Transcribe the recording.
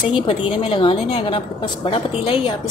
ही पतीले में लगा लेना है। अगर आपके पास बड़ा पतीला है या आप।